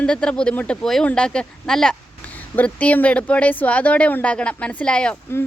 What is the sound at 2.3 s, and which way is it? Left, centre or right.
Speech, left.